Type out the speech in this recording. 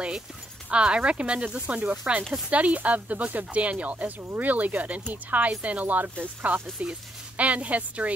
I recommended this one to a friend. His study of the book of Daniel is really good, and he ties in a lot of those prophecies and history.